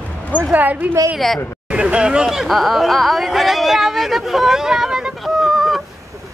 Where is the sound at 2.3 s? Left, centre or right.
Centre.